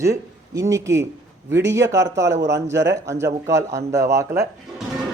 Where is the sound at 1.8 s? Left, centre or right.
Right.